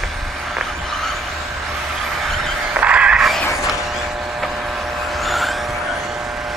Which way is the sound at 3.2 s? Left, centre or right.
Centre.